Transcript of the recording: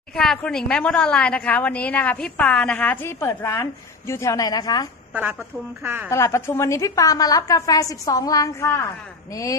ค่ะคุณหญิงแม่มดออนไลน์นะคะ วันนี้นะคะ พี่ปานะคะที่เปิดร้านอยู่แถวไหนนะคะ ตลาดปทุมค่ะ ตลาดปทุมวันนี้พี่ปามารับกาแฟ 12 ลังค่ะ นี่